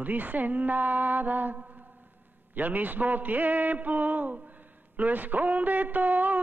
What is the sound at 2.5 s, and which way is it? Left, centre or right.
Speech, right.